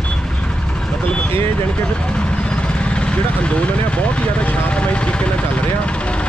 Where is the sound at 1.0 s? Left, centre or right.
Left.